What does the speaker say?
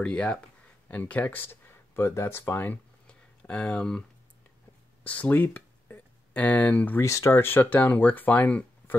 App and Kext, but that's fine. Sleep and restart shutdown work fine.